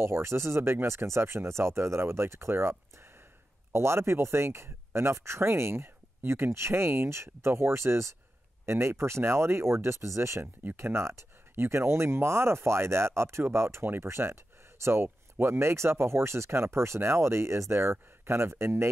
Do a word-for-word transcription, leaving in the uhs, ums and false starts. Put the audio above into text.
Horse. This is a big misconception that's out there that I would like to clear up. A lot of people think enough training, you can change the horse's innate personality or disposition. You cannot. You can only modify that up to about twenty percent. So what makes up a horse's kind of personality is their kind of innate